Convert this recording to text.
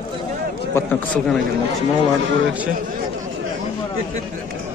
Batdan qisilgan ekan. Mana ularni ko'raylikchi.